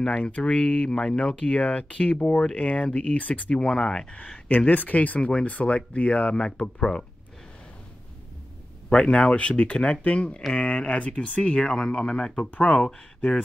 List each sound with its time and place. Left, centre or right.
0.0 s speech: left
3.5 s speech: left
4.5 s speech: left
6.6 s speech: centre
8.8 s speech: left
12.4 s speech: left
12.6 s speech: left